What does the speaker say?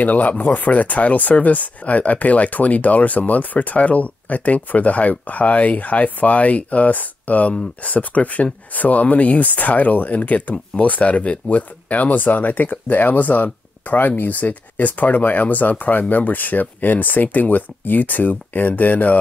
A lot more for the Tidal service. I pay like $20 a month for Tidal, I think, for the HiFi subscription. So I'm going to use Tidal and get the most out of it. With Amazon, I think the Amazon Prime Music is part of my Amazon Prime membership, and same thing with YouTube. And then